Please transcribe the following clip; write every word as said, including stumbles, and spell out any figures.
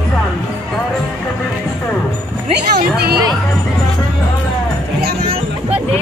Ini auntie.